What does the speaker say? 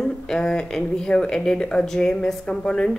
And we have added a JMS component.